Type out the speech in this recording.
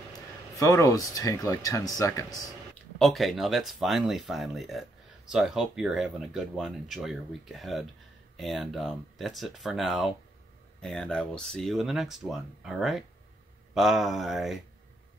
Photos take like 10 seconds. Okay, now that's finally, finally it. So I hope you're having a good one. Enjoy your week ahead. And that's it for now. And I will see you in the next one. All right? Bye.